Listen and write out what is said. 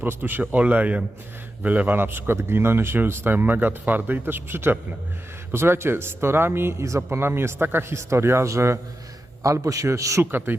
Prostu się olejem wylewa na przykład glinę, one się stają mega twarde i też przyczepne. Posłuchajcie, z torami i z oponami jest taka historia, że albo się szuka tej